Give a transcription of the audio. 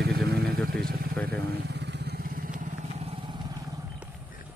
की ज़मीन है जो टी शर्ट पहने हुए हैं।